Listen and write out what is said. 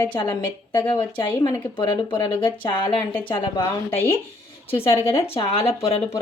చాలా మెత్తగా వచ్చాయి. మనకి పొరలు పొరలుగా చాలా అంటే చాలా బాగుంటాయి. చూసారు కదా, చాలా పొరలు.